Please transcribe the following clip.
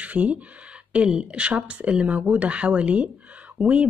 فيه، ال shops اللي موجودة حواليه.